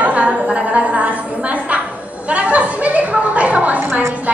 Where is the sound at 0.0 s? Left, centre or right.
Right.